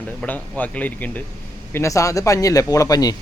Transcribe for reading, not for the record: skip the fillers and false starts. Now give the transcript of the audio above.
ഇവിടെ ബാക്കിയുള്ള ഇരിക്കുന്നുണ്ട്. പിന്നെ ഇത് പഞ്ഞില്ലേ, പൂളപ്പഞ്ഞി.